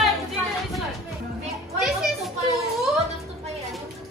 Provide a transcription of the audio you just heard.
This is two.